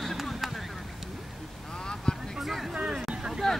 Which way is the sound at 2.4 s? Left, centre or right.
Centre.